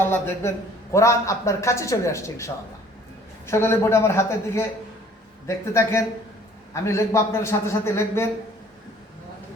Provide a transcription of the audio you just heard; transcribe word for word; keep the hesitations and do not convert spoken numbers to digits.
দেখবেন কোরআন আপনার কাছে চলে আসছে ইনশাআল্লাহ। সকলে বোর্ড আমার হাতের দিকে দেখতে থাকেন, আমি লিখবো, আপনার সাথে সাথে লিখবেন।